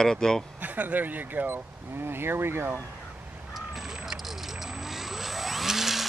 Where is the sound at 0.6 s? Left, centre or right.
Right.